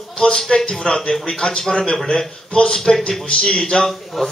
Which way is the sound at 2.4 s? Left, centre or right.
Left.